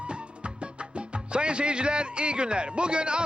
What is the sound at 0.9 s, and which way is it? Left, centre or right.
Speech, right.